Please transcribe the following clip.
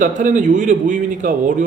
나타내는 요일의 모임이니까 월요.